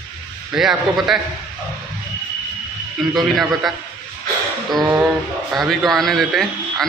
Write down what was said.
भैया आपको पता है? इनको भी ना पता, तो भाभी को आने देते हैं।